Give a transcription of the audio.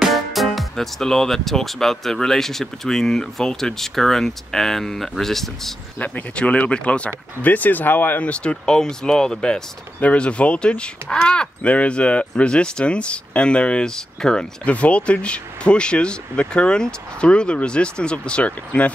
That's the law that talks about the relationship between voltage, current and resistance. Let me get you a little bit closer. This is how I understood Ohm's law the best. There is a voltage, there is a resistance, and there is current. The voltage pushes the current through the resistance of the circuit. And if